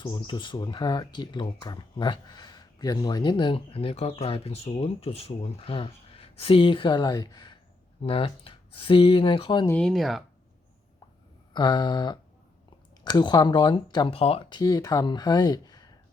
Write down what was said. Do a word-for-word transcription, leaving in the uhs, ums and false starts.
ศูนย์จุดศูนย์ห้า กิโลกรัมนะ เปลี่ยนหน่วยนิดนึง อันนี้ก็กลายเป็น ศูนย์จุดศูนย์ห้า C คืออะไรนะ C ในข้อนี้เนี่ยคือความร้อนจำเพาะที่ทำให้